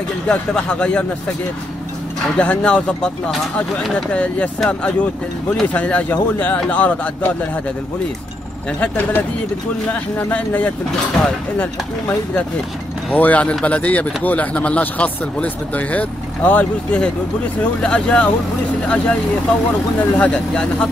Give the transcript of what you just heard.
القاق تبعها غيرنا السقف ودهناها وظبطناها. اجوا عندنا اليسام، اجوا البوليس، يعني اللي اجى هو اللي عارض على الدار للهدد البوليس. يعني حتى البلدية بتقول لنا إحنا ما لنا يد في القصة هاي، انها الحكومة هي بدها تهج. هو يعني البلدية بتقول إحنا ملناش خص، البوليس بده يهد. البوليس بده يهد، والبوليس هو اللي اجى، هو البوليس اللي اجى يصور وقلنا للهدد، يعني حط.